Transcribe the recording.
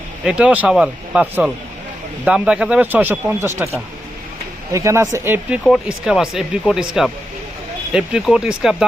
এটাও সাওয়ার পাঁচল, দাম রাখা যাবে 650 টাকা। এখানে আছে এপ্রিকোট স্কার্ফ আছে, apricot scarf, apricot scarf.